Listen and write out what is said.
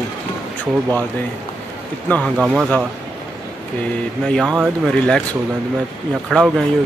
छोड़ बात दें, इतना हंगामा था कि मैं यहाँ आया तो मैं रिलैक्स हो गया, तो मैं यहाँ खड़ा हो गया। ये।